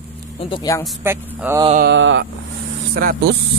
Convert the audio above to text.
Untuk yang spek 100.